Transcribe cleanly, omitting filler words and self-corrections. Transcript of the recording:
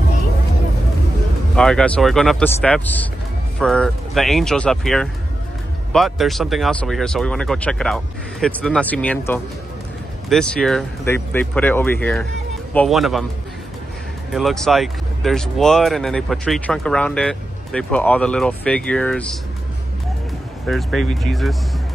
All right, guys, so we're going up the steps for the angels up here. But there's something else over here, so we want to go check it out. It's the Nacimiento. This year, they put it over here. Well, one of them. It looks like there's wood, and then they put tree trunk around it. They put all the little figures. There's baby Jesus.